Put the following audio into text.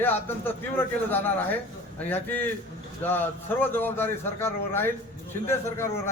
हे अत्यंत तीव्र केलं जाणार आहे आणि ह्याची सर्व जबाबदारी सरकारवर राहील, शिंदे सरकारवर.